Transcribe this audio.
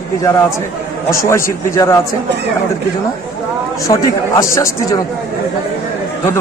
শিল্পী যারা আছে, অসহায় শিল্পী যারা আছে, তাদেরকে যেন সঠিক আশ্বাসটি যেন। ধন্যবাদ।